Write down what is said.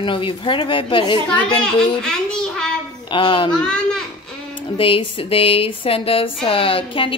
Know if you've heard of it, but you've been booed. Andy have They send us candy.